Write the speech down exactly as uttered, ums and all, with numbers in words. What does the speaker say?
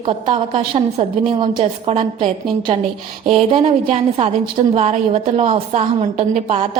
కొత్త అవకాశాన్ని సద్వినియోగం చేసుకోవడానికి ప్రయత్నించండి. ఏదైనా విజయాన్ని సాధించడం ద్వారా యువతలో ఉత్సాహం ఉంటుంది. పాత.